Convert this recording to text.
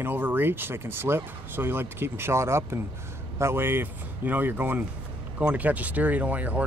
Can overreach, they can slip, so you like to keep them shod up, and that way if you know you're going to catch a steer, you don't want your horse.